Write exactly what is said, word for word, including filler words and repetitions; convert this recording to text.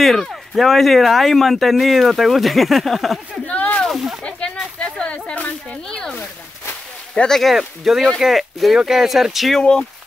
Ya va a decir, ay, mantenido, ¿te gusta? No, es que no es eso de ser mantenido, ¿verdad? Fíjate que yo digo que, yo digo que ser chivo.